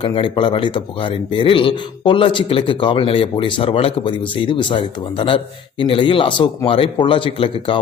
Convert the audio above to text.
கண்காணிப்பாளர் அளித்த புகாரின் பேரில் பொள்ளாச்சி கிழக்கு காவல் நிலைய போலீசார் வழக்கு பதிவு செய்து விசாரித்து வந்தனர். இந்நிலையில் அசோக்குமாரை பொள்ளாச்சி கிழக்கு காவல்